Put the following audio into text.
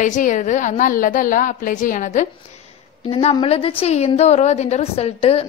ചെയ്യരുത്, അത് നല്ലതല്ല അപ്ലൈ ചെയ്യണത്. പിന്നെ നമ്മളിത് ചെയ്യുന്തോറും അതിന്റെ റിസൾട്ട്